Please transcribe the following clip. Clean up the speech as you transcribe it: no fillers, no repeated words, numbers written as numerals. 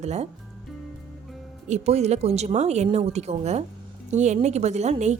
இப்போது இதில் கொஞ்சமாக எண்ணெய் ஊற்றிக்கோங்க. நீங்கள் எண்ணெய்க்கு பதிலாக நெய்.